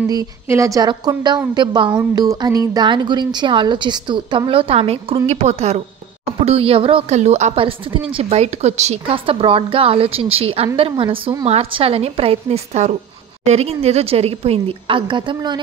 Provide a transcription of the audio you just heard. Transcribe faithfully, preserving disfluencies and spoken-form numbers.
ఇలా జరగకుండా ఉంటే బావుండు అని దాని గురించి ఆలోచిస్తూ తమలో తామే కృంగిపోతారు. అప్పుడు ఎవరో ఒకళ్ళు ఆ పరిస్థితి నుంచి బయటకు వచ్చి కాస్త బ్రాడ్గా ఆలోచించి అందరి మనసు మార్చాలని ప్రయత్నిస్తారు. జరిగిందేదో జరిగిపోయింది, ఆ గతంలోనే.